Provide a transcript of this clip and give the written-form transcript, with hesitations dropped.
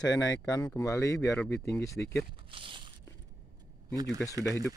Saya naikkan kembali biar lebih tinggi sedikit. Ini juga sudah hidup.